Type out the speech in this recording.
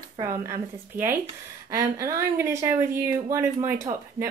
from Amethyst PA, and I'm going to share with you one of my top